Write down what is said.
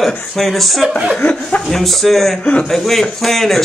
Plain and simple. You know what I'm saying? Like, we ain't playing that.